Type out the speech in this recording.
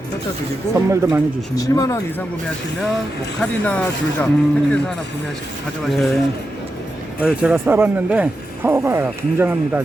펼쳐드리고 선물도 많이 주시네요. 7만 원 이상 구매하시면 뭐 칼이나 줄자 세트에서 하나 가져가시면 예. 제가 써봤는데 파워가 굉장합니다.